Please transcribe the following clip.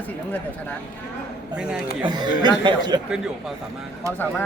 สีน้ำเงินเนี่ยชนะ ไม่น่าเกี่ยว ไม่น่าเกี่ยว ขึ้นอยู่กับความสามารถ ความสามารถ